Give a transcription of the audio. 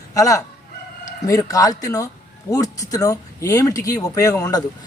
అలా మీరు కాల్తినో పూడ్చితనో ఏమిటికి ఉపయోగం ఉండదు.